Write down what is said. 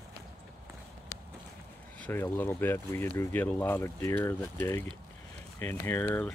Show you a little bit. We do get a lot of deer that dig in here.